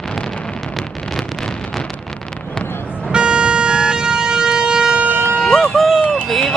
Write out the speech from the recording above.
Woohoo! Viva.